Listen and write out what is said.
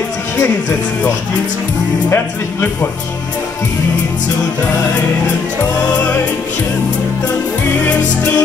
Sich hier hinsetzen sollen. Herzlichen Glückwunsch. Geh zu deinen Träumchen, dann fühlst du.